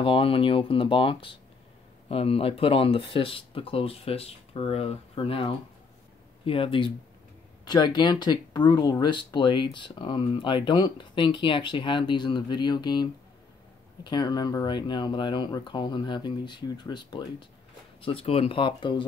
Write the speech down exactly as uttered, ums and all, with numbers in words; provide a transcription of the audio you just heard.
On when you open the box. Um, I put on the fist, the closed fist, for, uh, for now. You have these gigantic, brutal wrist blades. Um, I don't think he actually had these in the video game. I can't remember right now, but I don't recall him having these huge wrist blades. So let's go ahead and pop those